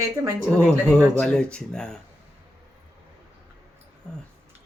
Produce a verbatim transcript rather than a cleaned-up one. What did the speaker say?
అయితే మంచిగా ఉంది, ఇట్లా తినొచ్చు. ఓహో, భలే వచ్చిందా?